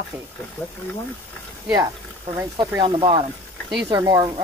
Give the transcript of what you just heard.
The slippery ones? Yeah, they're right slippery on the bottom. These are more.